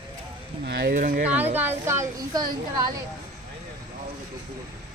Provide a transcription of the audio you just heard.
ఐదు రంగు. కాదు కాదు కాదు, ఇంకా ఇంకా రాలేదు.